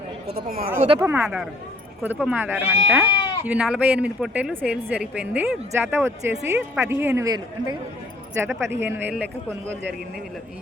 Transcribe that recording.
కుదప మాదారం, కుదప మాదారం అంట. ఇవి 48 పొట్టేలు సేల్స్ జరిగిపోయింది. జత వచ్చేసి 15,000, అంటే జత 15,000 లెక్క కొనుగోలు జరిగింది వీళ్ళు.